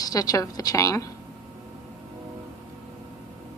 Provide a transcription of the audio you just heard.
Stitch of the chain.